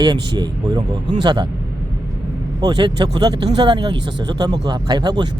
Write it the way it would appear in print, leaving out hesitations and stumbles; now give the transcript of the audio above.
YMCA 뭐 이런 거, 흥사단. 제 고등학교 때 흥사단이라는 게 있었어요. 저도 한번 그 가입하고 싶.